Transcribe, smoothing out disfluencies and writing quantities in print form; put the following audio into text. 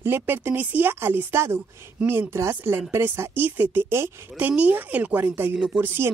Le pertenecía al Estado, mientras la empresa ICTE tenía el 41%.